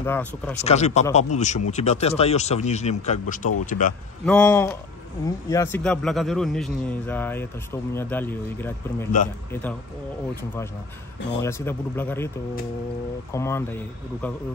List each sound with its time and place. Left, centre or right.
0.0 s a man's voice: centre
0.6 s speech: centre
4.3 s a man's voice: centre
11.4 s speech: centre
13.3 s speech: centre